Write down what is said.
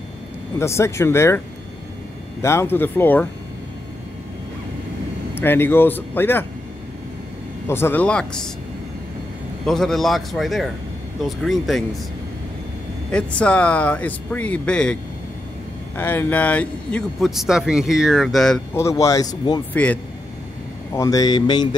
The section there, down to the floor, and it goes like that. Those are the locks. Those are the locks right there. Those green things. It's pretty big, and you can put stuff in here that otherwise won't fit on the main deck.